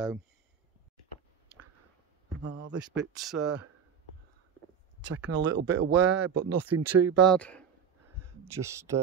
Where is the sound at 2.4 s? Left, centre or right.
Right.